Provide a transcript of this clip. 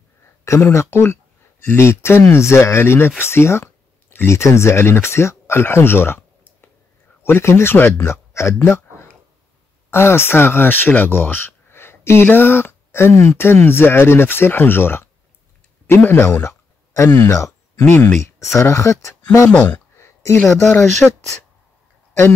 كما نقول لتنزع لنفسها الحنجرة. ولكن شنو عندنا؟ عندنا à s'arracher la gorge، إلى أن تنزع لنفسها الحنجرة. بمعنى هنا أن ميمي صرخت maman إلى درجة. أن.